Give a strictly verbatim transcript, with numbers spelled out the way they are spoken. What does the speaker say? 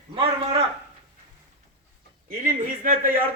Marmara İlim Hizmet ve Yardım.